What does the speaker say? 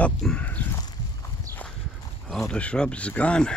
Up. All the shrubs are gone.